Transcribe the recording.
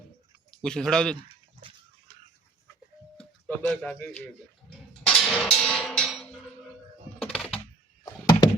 પૂછું ચડાવજો. તો બસ.